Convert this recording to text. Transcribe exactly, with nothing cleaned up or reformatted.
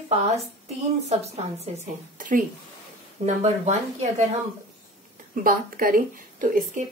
पास तीन सब्सटेंसेस हैं, three. Number one की अगर हम बात करें तो इसके।